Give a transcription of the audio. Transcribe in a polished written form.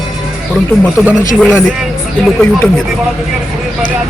परंतु मतदानाची वेळ आली की लोक युटर्न घेतात.